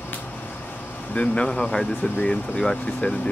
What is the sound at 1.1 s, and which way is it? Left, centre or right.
Speech, left.